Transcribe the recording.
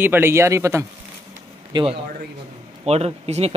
पड़ेगी यार ये पतंग, ये बता ऑर्डर की पतंग, ऑर्डर किसी ने।